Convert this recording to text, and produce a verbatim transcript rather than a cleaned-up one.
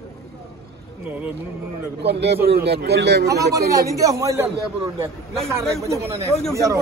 Non, loolu mënul mënul nekk. Kon lee mënul nekk, kon lee mënul nekk. Ama Baldé li nga wax mooy lenn. Kon lee mënul nekk. Na xaar rek ba jamono neex.